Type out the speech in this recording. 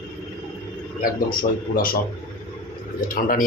একদম সই পুরা সব। যে ঠান্ডা নিয়ে।